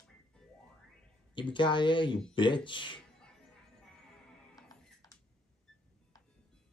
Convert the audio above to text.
Yippee-ki-yay, you bitch.